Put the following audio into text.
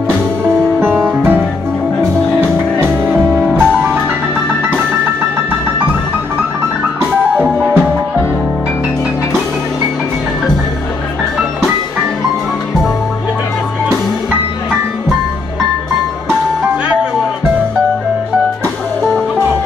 (no speech)